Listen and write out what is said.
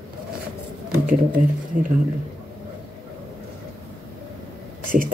No quiero ver el lado. Sí está.